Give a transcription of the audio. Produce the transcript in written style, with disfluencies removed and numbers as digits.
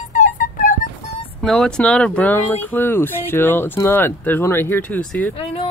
That's a brown recluse. No, it's not a brown recluse, Jill. It's not. There's one right here too. See it? I know.